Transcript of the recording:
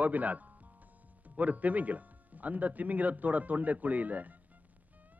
கோபிநாத் ஒரு திமிங்கிலம். அந்த திமிங்கிலத்தோட தொண்டை குழியில.